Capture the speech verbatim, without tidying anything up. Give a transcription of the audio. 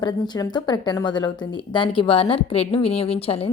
సంప్రదించడంతో ప్రకటన మొదలవుతుంది. దానికి వార్నర్ క్రెడ్ను వినియోగించాలని.